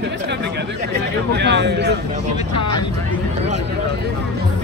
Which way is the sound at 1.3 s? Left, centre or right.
Right.